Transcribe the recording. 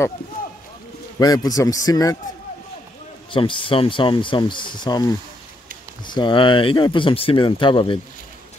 When I put some cement, you gotta put some cement on top of it.